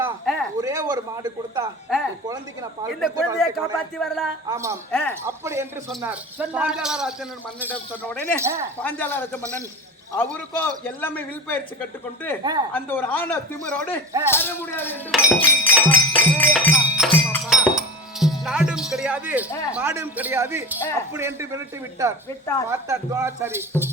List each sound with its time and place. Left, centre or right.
0.0 s speech: centre
3.2 s a man's voice: centre
4.4 s speech: centre
4.9 s a man's voice: centre
5.2 s a man's voice: centre
8.4 s speech: centre
8.8 s speech: centre
12.4 s speech: centre
12.7 s a man's voice: centre
15.9 s music: centre
19.5 s speech: centre
19.7 s speech: centre